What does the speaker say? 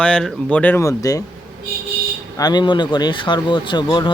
বোর্ডের মধ্যে আমি মনে করি সর্বোচ্চ বোর্ড।